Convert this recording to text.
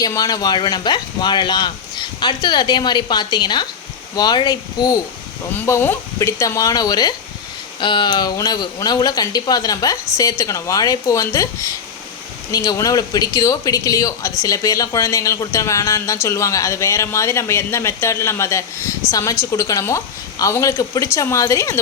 ஆரோக்கியமான வாழ்வை நம்ம வாழலாம். அடுத்தது அதே மாதிரி பார்த்தீங்கன்னா வாழைப்பூ ரொம்பவும் பிடித்தமான ஒரு உணவு. உணவில் கண்டிப்பாக அதை நம்ம சேர்த்துக்கணும். வாழைப்பூ வந்து நீங்கள் உணவில் பிடிக்குதோ பிடிக்கலையோ, அது சில பேர்லாம் குழந்தைங்களுக்கு கொடுத்தா வேணான்னு தான் சொல்லுவாங்க. அது வேறு மாதிரி நம்ம எந்த மெத்தடில் நம்ம அதை சமைச்சு கொடுக்கணுமோ அவங்களுக்கு பிடிச்ச மாதிரி அந்த.